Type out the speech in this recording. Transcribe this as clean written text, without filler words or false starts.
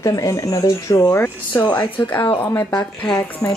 Them in another drawer. So I took out all my backpacks, my